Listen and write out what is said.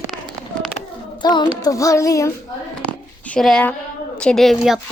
Tamam, toparlayayım. Şuraya kedi evi yaptım.